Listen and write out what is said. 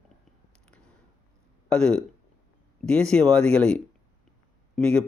அது தேசியவாதிகளை மிக.